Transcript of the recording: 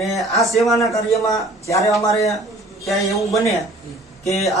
અને આ સેવાના કાર્યમાં જ્યારે અમારે ક્યાંય એવું બને કે.